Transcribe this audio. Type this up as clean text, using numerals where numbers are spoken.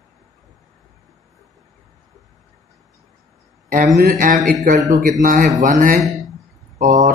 MUM equal to कितना है, 1 है, और।